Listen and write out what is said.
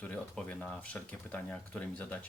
Który odpowie na wszelkie pytania, które mi zadacie.